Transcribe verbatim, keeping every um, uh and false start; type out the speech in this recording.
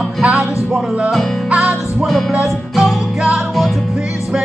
I just wanna love, I just wanna bless. Oh God, won't you please make